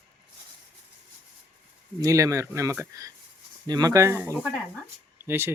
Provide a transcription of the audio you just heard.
నీళ్ళేమారు నిమ్మకాయ నిమ్మకాయ. ఒకటే అన్న. వేసి.